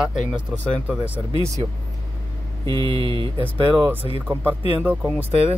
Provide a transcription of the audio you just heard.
En nuestro centro de servicio. Y espero seguir compartiendo con ustedes.